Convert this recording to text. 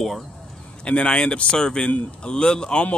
And then I end up serving a little, almost.